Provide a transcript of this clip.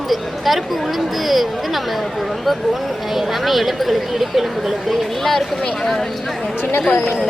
கருப்பு உளுந்து வந்து நம்ம ரொம்ப போன் எல்லாமே எலும்புகளுக்கு, இடுப்பு எலும்புகளுக்கு எல்லாருக்குமே, சின்ன குழந்தைங்கள.